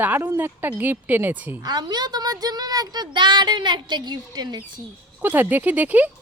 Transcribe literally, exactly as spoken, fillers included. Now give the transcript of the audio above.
দারুণ একটা গিফট এনেছি। আমিও তোমার জন্য না একটা দারুণ একটা গিফট এনেছি। কোথায়? দেখি দেখি।